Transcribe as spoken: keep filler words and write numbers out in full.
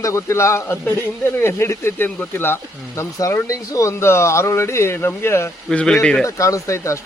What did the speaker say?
ಗೊತ್ತಿಲ್ಲ, ಹತ್ತಡಿ ಹಿಂದೆನೂ ಏನ್ ನಡೀತೈತೆ ಅಂತ ಗೊತ್ತಿಲ್ಲ. ನಮ್ ಸರೌಂಡಿಂಗ್ಸ್ ಒಂದು ಆರೇಳು ಅಡಿ ನಮ್ಗೆ Visibility ಇದೆ. ಕಾಣಿಸ್ತೈತೆ ಅಷ್ಟೇ.